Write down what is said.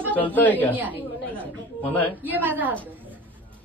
चलता है क्या? मना है. ये माझा हात.